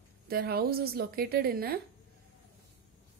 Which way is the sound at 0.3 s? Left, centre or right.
Right.